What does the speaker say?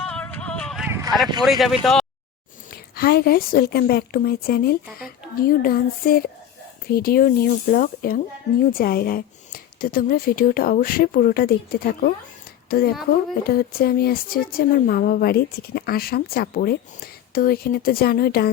আরে পড়ে যাবি তো। Hi guys, welcome back to my channel. New ডান্সের video, new blog এবং নিউ জায়গায়। তো তোমরা ভিডিওটা অবশ্যই পুরোটা দেখতে থাকো। তো দেখো, এটা হচ্ছে আমি আসছি হচ্ছে আমার মামা বাড়ি, যেখানে আসাম চাপড়ে। তো এখানে তো জানোই ডান্স।